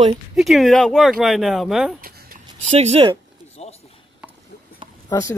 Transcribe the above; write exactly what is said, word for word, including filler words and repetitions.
He giving me that work right now, man. Six zip. Exhausted. I see.